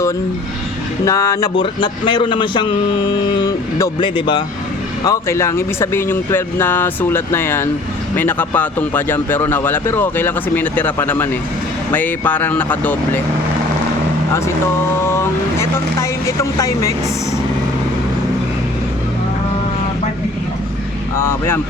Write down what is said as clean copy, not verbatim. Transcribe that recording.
Na mayroon naman siyang doble, di ba? Okay lang. Ibig sabihin yung 12 na sulat na yan, may nakapatong pa dyan pero nawala. Pero okay lang kasi may natira pa naman eh. May parang nakadoble. Tapos itong Timex. 5 Ah, ayan.